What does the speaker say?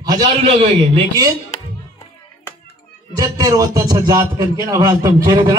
हजारों लोग वेगे, लेकिन जत्तेर वत्त छ जात करके अबराल तम केरे देना।